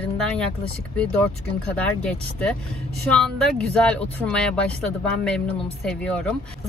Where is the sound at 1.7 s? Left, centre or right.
Centre.